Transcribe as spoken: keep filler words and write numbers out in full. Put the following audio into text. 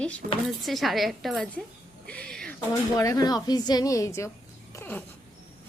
মানে হচ্ছে সাড়ে আটটা বাজে। আমার বর এখন অফিস যায়নি, এই যে।